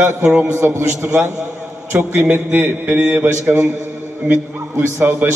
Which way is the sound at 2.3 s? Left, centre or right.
Right.